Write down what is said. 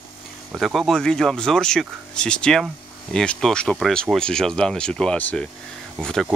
Вот такой был видеообзорчик систем и что происходит сейчас в данной ситуации в такой.